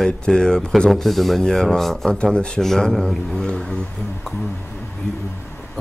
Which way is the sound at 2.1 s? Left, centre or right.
Centre.